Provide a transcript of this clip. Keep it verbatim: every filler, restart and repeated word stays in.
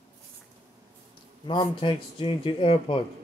Mom takes Jean to airport.